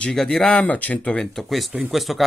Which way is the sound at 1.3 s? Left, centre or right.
Centre.